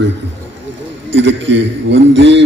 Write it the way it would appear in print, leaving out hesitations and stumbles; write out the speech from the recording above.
ಇದಕ್ಕೆ ಒಂದೇ.